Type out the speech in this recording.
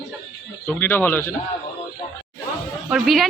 ঘুগনিটাও ভালো হয়েছে না? ওর বিরিয়ানি।